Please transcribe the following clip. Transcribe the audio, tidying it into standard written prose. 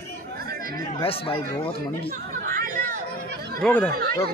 बस भाई बहुत मन की। रोक दे। रोक।